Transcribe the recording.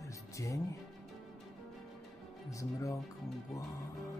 Jest dzień, zmrok, mgła.